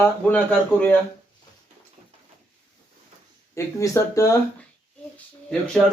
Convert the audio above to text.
गुणाकार करूया. 21 8 100.